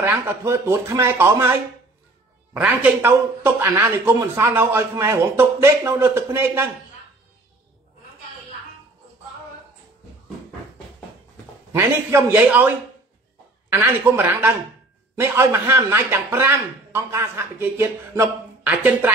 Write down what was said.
រាំងទៅធ្វើត្រួតខ្មែរក្រមហើយ បារាំងចេញទៅទុកអាណានិគមមិនសល់នៅឲ្យខ្មែររងទុកដេកនៅលើទឹកភ្នែកហ្នឹង។ ថ្ងៃនេះខ្ញុំនិយាយឲ្យអាណានិគមបារាំងដឹងនេះ ឲ្យមហាអំណាចទាំង5 អង្គការសហប្រជាជាតិនៅអចិន្ត្រៃ។